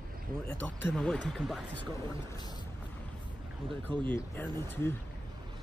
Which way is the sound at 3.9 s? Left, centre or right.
Centre.